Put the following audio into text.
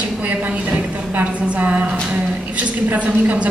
Dziękuję Pani Dyrektor bardzo za i wszystkim pracownikom za